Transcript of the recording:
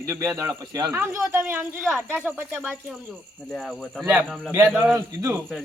કીધું 2 દાડા પછી હાલ. આમ જુઓ તમે, આમ જોજો, 1850 બાકી, આમ જુઓ. એટલે આ તમારું નામ એટલે 2 દાડા કીધું.